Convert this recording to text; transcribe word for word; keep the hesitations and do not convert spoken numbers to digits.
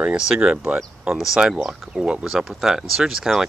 A cigarette butt on the sidewalk. What was up with that? And Serge is kind of like,